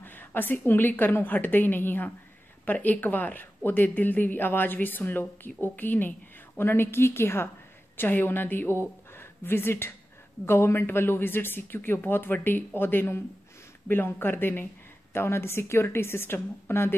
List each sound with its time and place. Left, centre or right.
0.0 s speech: left